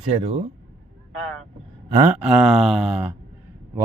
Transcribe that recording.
చేశారు. ఆ.